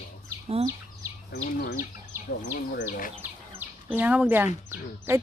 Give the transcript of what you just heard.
ฮะ แต่มันน้อยดอกมันบ่ได้ดอก เป็นหยังครับบักแดง ไก่